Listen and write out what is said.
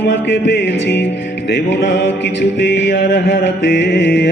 তোমাকে পেয়েছি, দেব না কিছুতেই আর হারাতে।